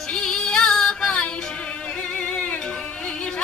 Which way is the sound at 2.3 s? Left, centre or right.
Left.